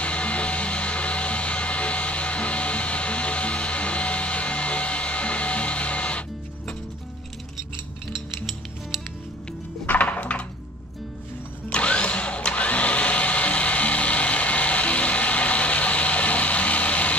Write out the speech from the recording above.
(no speech)